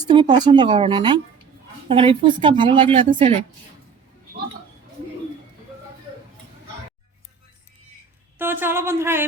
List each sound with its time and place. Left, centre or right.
0.0 s a woman's voice: centre
8.4 s speech: centre